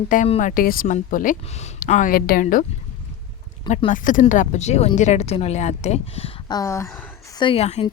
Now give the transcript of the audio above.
Time taste ಮನ್ಪೊಲಿ, ಎಡ್ಡೆ ಉಂಡು. But ಮಸ್ತ್ ತಿನ್ರೆ ಆಪುಜಿ, ಒಂಜಿ ರಡ್ಡ್ ತಿನೊಲಿ ಆತೆ. So yeah.